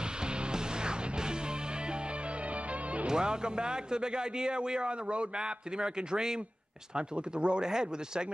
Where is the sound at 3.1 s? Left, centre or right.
Right.